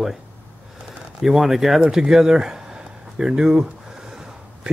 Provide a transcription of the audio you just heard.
You want to gather together your new